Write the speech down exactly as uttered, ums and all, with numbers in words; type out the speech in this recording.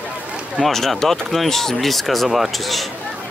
Można dotknąć, z bliska zobaczyć.